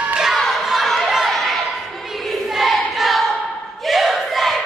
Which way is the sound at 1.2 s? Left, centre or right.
Centre.